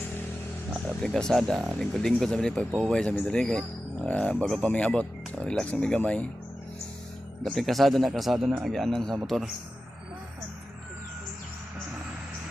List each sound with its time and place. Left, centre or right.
0.7 s a man's voice: centre
4.6 s a man's voice: centre
7.4 s speech: centre